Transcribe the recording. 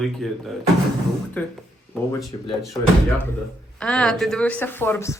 Великі, да, типу, фрукти, овочі, блядь, що це, ягода. А, ти дивився Forbes.